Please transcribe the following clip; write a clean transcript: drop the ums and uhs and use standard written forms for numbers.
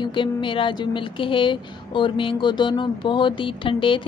क्योंकि मेरा जो मिल्क है और मैंगो दोनों बहुत ही ठंडे थे।